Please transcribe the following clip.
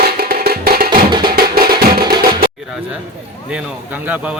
రాజా, నేను గంగాభవాని.